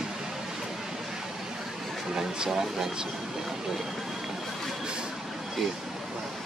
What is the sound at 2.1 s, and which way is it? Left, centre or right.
Speech, right.